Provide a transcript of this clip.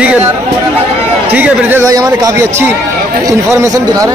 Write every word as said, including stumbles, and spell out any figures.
ठीक है ठीक है ब्रजेश भाई हमारे काफ़ी अच्छी इन्फॉर्मेशन दिखा रहे हैं।